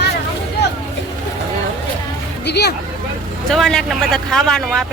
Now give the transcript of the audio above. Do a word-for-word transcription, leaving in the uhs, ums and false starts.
દિવ્યા જવાના બધા ખાવાનું આપે.